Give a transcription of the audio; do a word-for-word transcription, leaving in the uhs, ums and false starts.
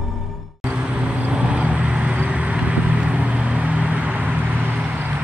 (no speech)